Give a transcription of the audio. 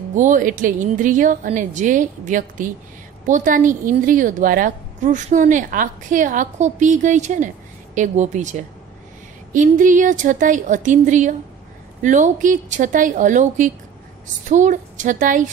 Go એટલે ઇન્દ્રિય, અને જે વ્યક્તિ પોતાની ઇન્દ્રિયો દ્વારા કૃષ્ણને આખે આખો પી ગઈ છે ને એ ગોપી છે. ઇન્દ્રિય છતાંય અતીન્દ્રિય, લૌકિક છતાંય અલૌકિક, સ્થૂળ છતાંય.